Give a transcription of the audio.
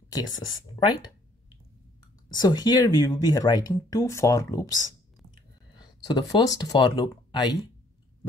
cases, right? So here we will be writing two for loops. So the first for loop I